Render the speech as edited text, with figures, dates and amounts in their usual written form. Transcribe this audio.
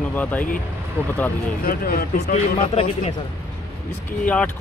में बात आएगी वो बता दी जाएगी। इसकी मात्रा कितनी है सर? इसकी 8।